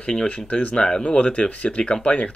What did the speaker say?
Я не очень-то и знаю. Ну, вот эти все три компании,